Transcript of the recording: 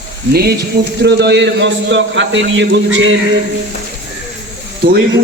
নিজ পুত্রদ্বয়ের মস্তক হাতে নিয়ে বলছেন, তৈমুর।